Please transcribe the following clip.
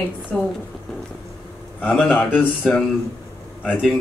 So I'm an artist and I think.